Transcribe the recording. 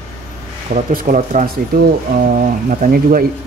Kalau trans itu matanya juga.